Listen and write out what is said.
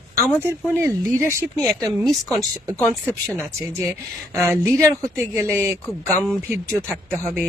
আমাদের মনে লিডারশিপ নিয়ে একটা মিসকনসেপশন আছে যে লিডার হতে গেলে খুব গাম্ভীর্য থাকতে হবে।